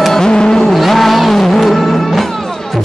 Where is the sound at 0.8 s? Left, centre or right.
Centre.